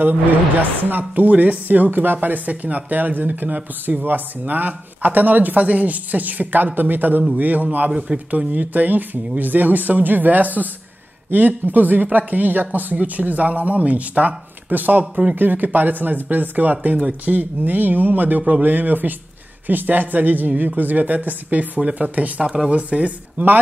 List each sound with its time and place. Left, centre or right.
0.0 s speech: right
2.1 s speech: right
21.7 s speech: right
22.4 s speech: centre
22.7 s speech: right
23.3 s speech: right